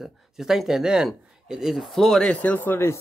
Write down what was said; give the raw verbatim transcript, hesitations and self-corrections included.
Você está entendendo? Ele, ele floresceu, floresceu.